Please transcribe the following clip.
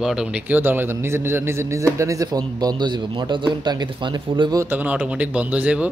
Automatic, কেউ দরকার লাগবে না, নিজেরটা নিজে ফোন বন্ধ হয়ে যাবে। মোটর যখন ট্যাঙ্কিতে পানি ফুল হইব তখন অটোমেটিক বন্ধ হয়ে যাবো।